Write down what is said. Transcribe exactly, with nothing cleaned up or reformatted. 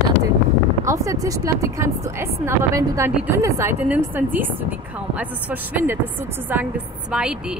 Auf der Tischplatte kannst du essen, aber wenn du dann die dünne Seite nimmst, dann siehst du die kaum. Also es verschwindet, das ist sozusagen das zwei D.